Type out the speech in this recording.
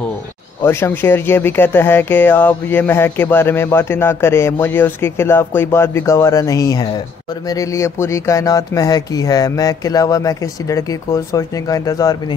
और शमशेर ये भी कहता है कि आप ये महक के बारे में बातें ना करें, मुझे उसके ख़िलाफ़ कोई बात भी गवारा नहीं है और मेरे लिए पूरी कायनात महक ही है। महक के अलावा मैं किसी लड़की को सोचने का इंतज़ार भी नहीं।